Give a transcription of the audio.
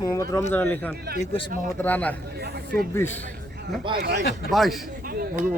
Mohammad Ramzan Ali Khan. 21 Mohammad Rana. 24, 22।